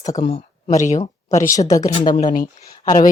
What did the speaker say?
పుస్తకము మరియు పరిశుద్ధ గ్రంథంలోని 60.